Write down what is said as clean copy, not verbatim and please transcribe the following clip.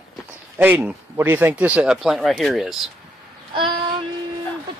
Aiden, what do you think this plant right here is?